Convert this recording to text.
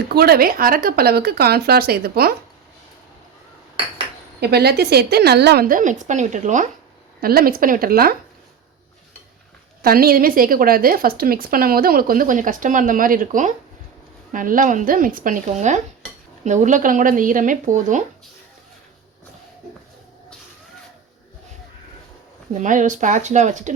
கூடவே அரைக்கப் அளவுக்கு கார்ன்ஃப்ளவர் சேர்த்துப்போம். இப்போ எல்லாத்தையும் சேர்த்து நல்லா வந்து மிக்ஸ் பண்ணி விட்டுடலாம். நல்லா மிக்ஸ் பண்ணி விட்டுடலாம். தண்ணி எதுவுமே சேர்க்கக்கூடாது. ஃபஸ்ட்டு மிக்ஸ் பண்ணும் போது உங்களுக்கு வந்து கொஞ்சம் கஷ்டமாக இருந்த மாதிரி இருக்கும். நல்லா வந்து மிக்ஸ் பண்ணிக்கோங்க. இந்த உருளைக்கிழங்கோட அந்த ஈரமே போதும். இந்த மாதிரி ஒரு ஸ்பேச்சுலா வச்சுட்டு.